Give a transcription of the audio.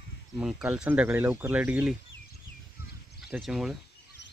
मग काल संध्याकाळी लवकर लाईट गेली, त्याच्यामुळं.